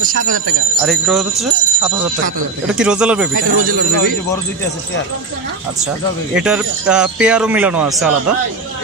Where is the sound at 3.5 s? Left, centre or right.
Right.